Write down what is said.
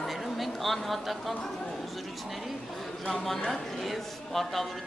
Մենք անհատական զրույցների ժամանակ եւ պարտավորություն։